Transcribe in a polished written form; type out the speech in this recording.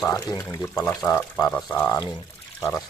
Sa akin, hindi pala para sa amin, para sa